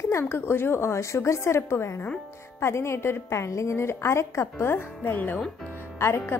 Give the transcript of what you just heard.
നമുക്ക് ഒരു sugar syrup വേണം. അപ്പം അതിനായിട്ടൊരു പാനിൽ ഞാനൊരു അര കപ്പ് വെള്ളവും അര കപ്പ്